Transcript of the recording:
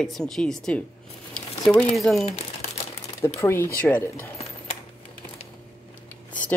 Some cheese too. So we're using the pre-shredded.